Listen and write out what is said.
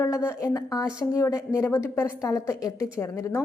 ഉള്ളത് എന്ന ആശങ്കയോടെ നിരവധി പേർ സ്ഥലത്ത് എത്തിച്ചേർന്നിരുന്നു.